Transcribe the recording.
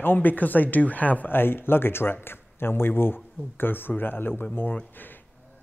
On because they do have a luggage rack, and we will go through that a little bit more.